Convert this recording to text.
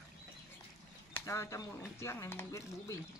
Cho Moon uống trước này, Moon biết bú bình.